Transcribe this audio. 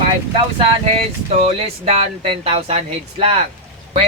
5,000 heads to less than 10,000 heads lang.